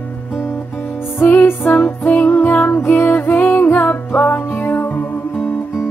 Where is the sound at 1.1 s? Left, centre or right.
Left.